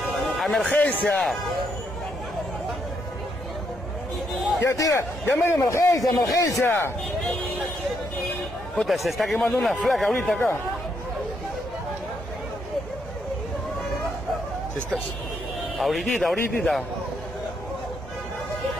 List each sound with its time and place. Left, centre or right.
0.1 s a sound: centre
0.7 s a man's voice: centre
1.1 s speech: centre
4.6 s a man's voice: left
5.2 s a man's voice: left
6.6 s a man's voice: left
8.8 s speech: centre
15.8 s speech: centre